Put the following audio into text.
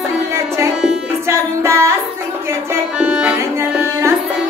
Ləçək, bir çağında asın gecək, nənəndən mirasın.